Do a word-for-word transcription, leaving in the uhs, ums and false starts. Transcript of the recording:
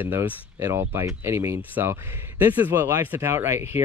Those at all by any means. So this is what life's about right here.